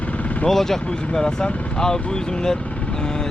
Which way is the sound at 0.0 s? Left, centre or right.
Left.